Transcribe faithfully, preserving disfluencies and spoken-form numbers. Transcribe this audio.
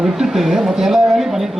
விட்டுட்டு மற்ற எல்லா வேலையும் பண்ணிட்டு.